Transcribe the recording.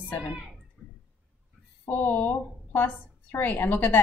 7. 4 plus 3. And look at that.